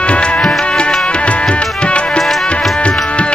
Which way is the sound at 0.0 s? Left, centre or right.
Left.